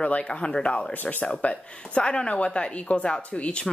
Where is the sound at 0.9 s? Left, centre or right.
Left.